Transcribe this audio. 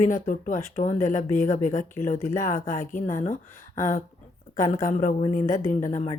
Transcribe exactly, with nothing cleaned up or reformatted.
ಹೂವಿನ ತೊಟ್ಟು ಅಷ್ಟೊಂದೆಲ್ಲ ಬೇಗ ಬೇಗ ಕೀಳೋದಿಲ್ಲ. ಹಾಗಾಗಿ ನಾನು ಕನಕಾಂಬರ ಹೂವಿನಿಂದ ದಿಂಡನ್ನು ಮಾಡಿ.